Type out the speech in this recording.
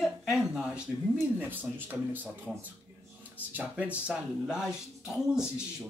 Un âge de 1900 jusqu'à 1930. J'appelle ça l'âge transitionnel.